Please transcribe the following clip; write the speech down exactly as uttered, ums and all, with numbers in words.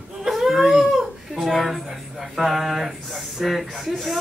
Three, four, five, six.